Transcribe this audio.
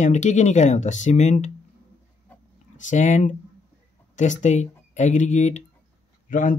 हामीले के के निकाल्यौँ त? सिमेन्ट, स्यान्ड, त्यस्तै एग्रिगेट र।